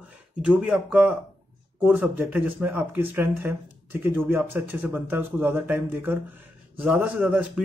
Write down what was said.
जो भी आपका कोर सब्जेक्ट है जिसमें आपकी स्ट्रेंथ है, ठीक है, जो भी आपसे अच्छे से बनता है उसको ज़्यादा टाइम देकर ज़्यादा से ज़्यादा स्पीड।